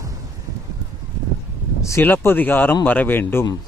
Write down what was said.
சிலப்பதிகாரம் வர வேண்டும்.